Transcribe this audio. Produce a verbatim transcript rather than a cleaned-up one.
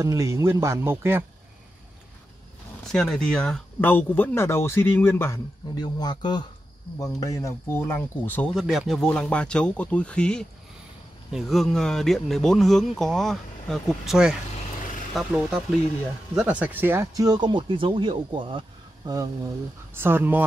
Lỉ nguyên bản màu kem. Xe này thì đầu cũng vẫn là đầu xê đê nguyên bản, điều hòa cơ. Bằng đây là vô lăng củ số rất đẹp nha, vô lăng ba chấu có túi khí, gương điện này bốn hướng có cụp xòe, táp lô táp ly thì rất là sạch sẽ, chưa có một cái dấu hiệu của uh, sờn mòn.